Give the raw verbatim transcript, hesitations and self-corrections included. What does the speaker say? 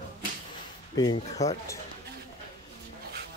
Being cut.